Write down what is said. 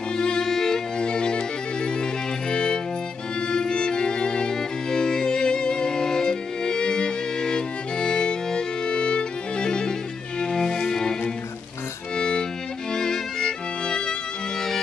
(no speech)